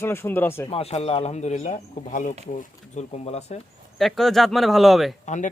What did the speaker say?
অনেক সুন্দর আছে। মাশাআল্লাহ, আলহামদুলিল্লাহ, খুব ভালো ঝুল কম্বল আছে। এক কথা জাত মানে ভালো হবে। 100।